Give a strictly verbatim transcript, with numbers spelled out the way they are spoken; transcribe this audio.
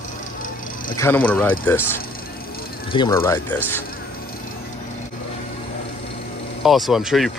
I kind of want to ride this. I think I'm gonna ride this. Also, I'm sure you've